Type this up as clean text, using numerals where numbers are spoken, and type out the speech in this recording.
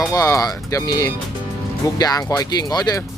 เขาก็จะมี ลูกยางคอยกลิ้งเขาจะ